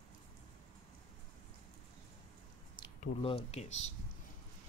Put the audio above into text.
To lowercase.